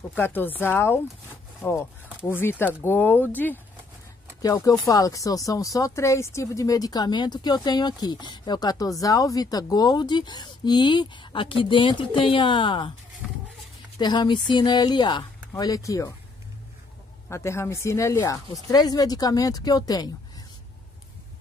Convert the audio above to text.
O Catosal, ó, o Vita Gold, que é o que eu falo, que são só três tipos de medicamento que eu tenho aqui. É o Catosal, Vita Gold e aqui dentro tem a Terramicina LA. Olha aqui, ó. A Terramicina LA. Os três medicamentos que eu tenho.